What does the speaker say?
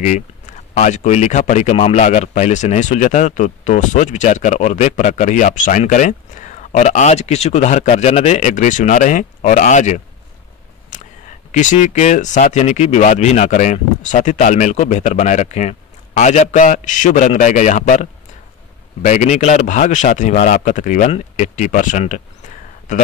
आज कोई लिखा पढ़ी का मामला अगर पहले से नहीं सुलझा तो सोच विचार कर और देख परख कर ही आप साइन करें। और आज किसी को उधार कर्जा न दें, एग्रेसिव ना रहें और आज किसी के साथ यानी कि विवाद भी ना करें, साथ ही तालमेल को बेहतर बनाए रखें। आज आपका शुभ रंग रहेगा यहाँ पर बैगनी कलर, भाग साथ निभा आपका तकरीबन 80%। तो।